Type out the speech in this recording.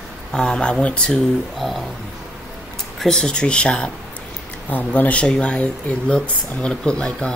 I went to Christmas tree shop. I'm going to show you how it looks. I'm going to put like